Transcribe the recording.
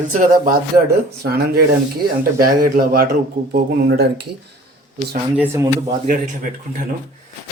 తెలుసు కదా bath gourd స్నానం చేయడానికి, అంటే బ్యాగ్ ఇట్లా వాటర్ పోకుండా ఉండడానికి స్నానం చేసే ముందు బాత్ గార్డ్ ఇట్లా పెట్టుకుంటాను.